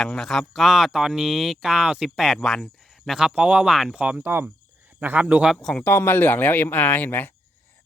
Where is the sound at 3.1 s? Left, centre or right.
Centre.